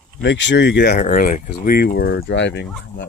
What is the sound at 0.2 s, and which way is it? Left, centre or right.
Speech, left.